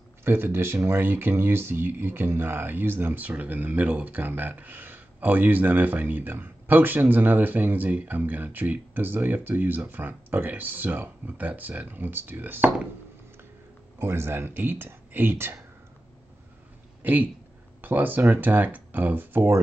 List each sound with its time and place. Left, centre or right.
0.2 s speech: right
14.0 s speech: right
17.0 s speech: right